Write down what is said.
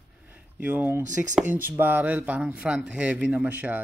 Yung 6-inch barrel, parang front heavy na masyado.